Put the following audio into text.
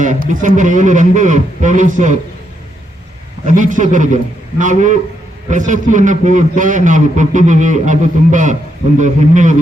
December 7ರಂದು police ಅಧೀಕ್ಷಕರಿಗೆ ನಾವು ಪ್ರಶಸ್ತಿಯನ್ನ ಕೂಡ ನಾವು ಕೊಟ್ಟಿದ್ದೀವಿ. ಅದು ತುಂಬಾ ಒಂದು ಹೆಮ್ಮೆಯ.